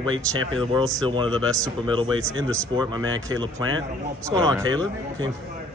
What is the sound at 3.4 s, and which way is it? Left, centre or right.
Speech, centre.